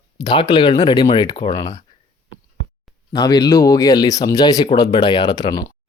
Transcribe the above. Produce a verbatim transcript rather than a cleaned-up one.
ದಾಖಲೆಗಳನ್ನ ರೆಡಿ ಮಾಡಿ ಇಟ್ಕೊಳ್ಳೋಣ. ನಾವೆಲ್ಲೂ ಹೋಗಿ ಅಲ್ಲಿ ಸಮಜಾಯಿಸಿ ಕೊಡೋದು ಬೇಡ ಯಾರ ಹತ್ರನೂ.